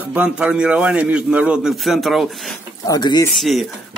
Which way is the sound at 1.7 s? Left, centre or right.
Centre.